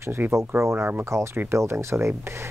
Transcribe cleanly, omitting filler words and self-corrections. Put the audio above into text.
We've outgrown our McCall Street building, so they